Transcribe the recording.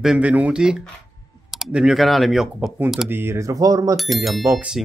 Benvenuti. Nel mio canale mi occupo appunto di retroformat, quindi unboxing